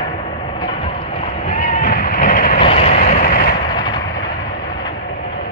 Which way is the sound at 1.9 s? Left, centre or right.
Left.